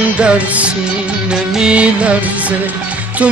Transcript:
در سینه می‌لرزه. تو.